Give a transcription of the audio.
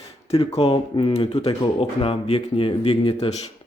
Tylko tutaj koło okna biegnie też.